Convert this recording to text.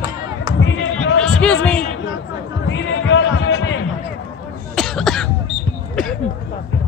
Excuse me.